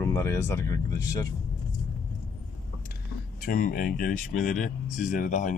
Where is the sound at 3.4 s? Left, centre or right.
Left.